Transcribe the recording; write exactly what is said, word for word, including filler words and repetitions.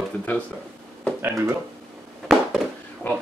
Melted toaster. And we will. Well,